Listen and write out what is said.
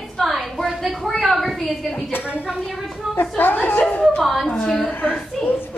It's fine. The choreography is going to be different from the original, so let's just move on to the first scene.